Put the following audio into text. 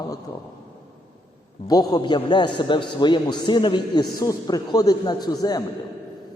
Мало того, Бог об'являє себе в своєму Синові, Ісус приходить на цю землю.